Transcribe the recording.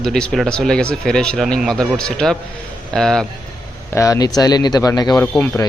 ডিসপ্লেটা চলে গেছে, fresh running motherboard set up, চাইলে নিতে পারেন, একেবারে কম প্রাইস।